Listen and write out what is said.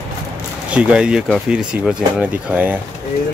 जी guys, ये काफ़ी receivers इन्होंने दिखाए हैं।